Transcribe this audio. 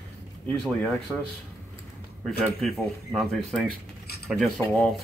Easily accessed. We've had people mount these things against the wall.